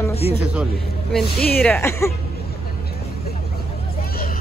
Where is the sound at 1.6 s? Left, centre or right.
Centre.